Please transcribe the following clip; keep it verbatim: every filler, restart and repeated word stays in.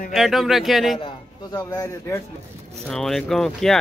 Item रखे ने। अस्सलाम वालेकुम, क्या?